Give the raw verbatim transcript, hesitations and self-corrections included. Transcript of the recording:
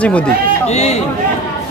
Modi.